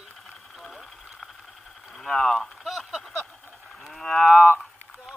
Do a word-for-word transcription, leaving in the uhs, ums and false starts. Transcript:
No. No.